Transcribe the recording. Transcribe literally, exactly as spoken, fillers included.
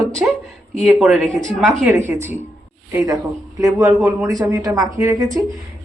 হচ্ছে ইয়ে করে রেখেছি, মাখিয়ে রেখেছি। এই দেখো, লেবু আর গোলমরিচ আমি এটা মাখিয়ে রেখেছি।